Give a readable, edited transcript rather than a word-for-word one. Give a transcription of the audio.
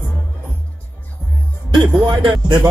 The boy them never.